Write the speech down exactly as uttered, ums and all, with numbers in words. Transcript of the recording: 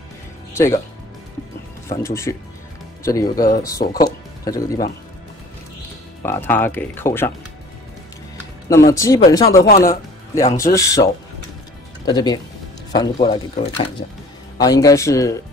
这个翻出去，这里有个锁扣，在这个地方把它给扣上。那么基本上的话呢，两只手在这边翻过来给各位看一下，啊，应该是。